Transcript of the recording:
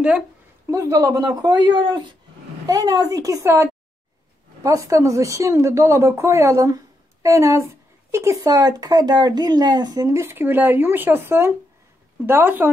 Buzdolabına koyuyoruz. En az 2 saat. Pastamızı şimdi dolaba koyalım. En az 2 saat kadar dinlensin. Bisküviler yumuşasın. Daha sonra.